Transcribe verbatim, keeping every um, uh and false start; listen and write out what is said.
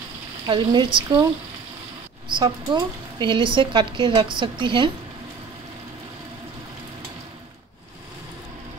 हरी मिर्च को सबको पहले से काट के रख सकती हैं।